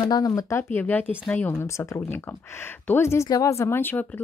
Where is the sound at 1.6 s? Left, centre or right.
Left.